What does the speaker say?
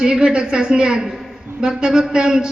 घटक चाचणी आली. बघता बघता आमची.